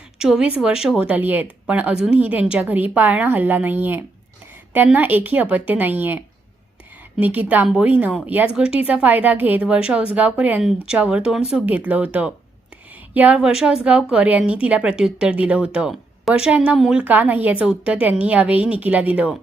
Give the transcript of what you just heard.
24 वर्ष होत आली आहेत, पण अजूनही त्यांच्या घरी पाळणा हलला नाहीये. त्यांना एकही अपत्य नाहीये. निकी तांबोळीनं याच गोष्टीचा फायदा घेत वर्षा उसगावकर यांच्यावर तोंडसुख घेतलं होतं. यावर वर्षा उसगावकर यांनी तिला प्रत्युत्तर दिलं होतं. वर्षा यांना मूल का नाही याचं उत्तर त्यांनी यावेळी निकीला दिलं.